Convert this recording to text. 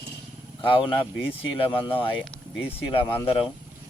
కావున బీసీల మందరం.